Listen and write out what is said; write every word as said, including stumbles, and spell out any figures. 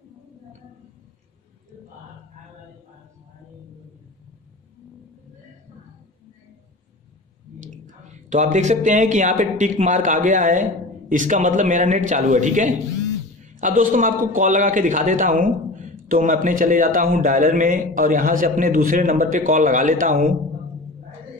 तो आप देख सकते हैं कि यहाँ पे टिक मार्क आ गया है, इसका मतलब मेरा नेट चालू है, ठीक है। अब दोस्तों मैं आपको कॉल लगा के दिखा देता हूँ। तो मैं अपने चले जाता हूँ डायलर में और यहाँ से अपने दूसरे नंबर पे कॉल लगा लेता हूँ।